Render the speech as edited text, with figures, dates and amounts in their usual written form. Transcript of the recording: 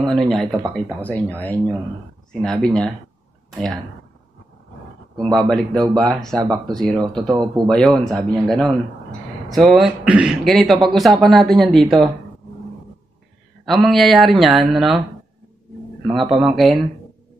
Ano niya, ito pakita ko sa inyo. Ayan yung sinabi niya. Ayan. Kung babalik daw ba sa back to zero. Totoo po ba yon? Sabi niya ganon. So, ganito, pag-usapan natin yan dito. Ang mangyayari niyan, ano, mga pamangkin,